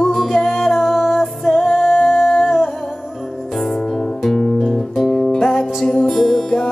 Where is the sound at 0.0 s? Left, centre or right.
Centre.